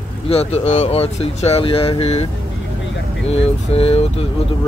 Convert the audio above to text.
You got the RT Charlie out here. You know what I'm saying? With the